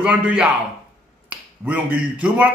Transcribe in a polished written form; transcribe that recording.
We're gonna do y'all. We're gonna give you two more.